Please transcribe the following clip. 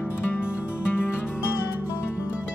(no speech)